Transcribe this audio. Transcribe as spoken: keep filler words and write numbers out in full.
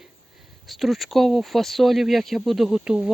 Стручкову фасолів, як я буду готувати.